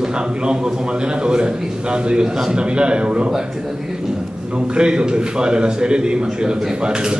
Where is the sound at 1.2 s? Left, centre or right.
Right.